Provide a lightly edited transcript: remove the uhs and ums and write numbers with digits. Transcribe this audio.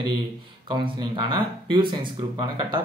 கவுன்சிலிங்கான pure science குரூப்பான cut off.